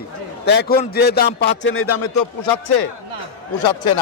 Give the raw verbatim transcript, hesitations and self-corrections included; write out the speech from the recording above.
তা এখন যে দাম পাচ্ছেন এই দামে তো পোষাচ্ছে? পোষাচ্ছে না।